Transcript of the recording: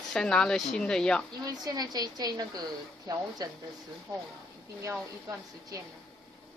才拿了新的药。因为现在在那个调整的时候，一定要一段时间。